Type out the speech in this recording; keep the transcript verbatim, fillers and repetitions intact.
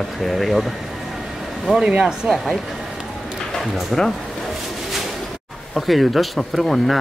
Jel da? Volim ja sve, hajde. Dobro. Ok, ljudi, došli smo prvo na